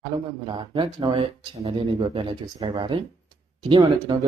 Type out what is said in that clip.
အားလုံးပဲမင်္ဂလာပါခင်ဗျာ။ကျွန်တော်ရဲ့ channel လေးနေပြီးပြန်လည်ကြိုဆိုလိုက်ပါတယ်။ဒီနေ့မှာလည်းကျွန်တော်